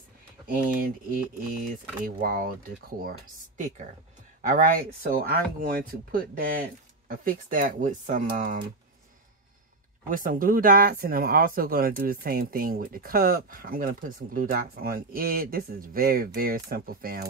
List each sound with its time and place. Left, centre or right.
1.1 s speech: right
10.0 s speech: right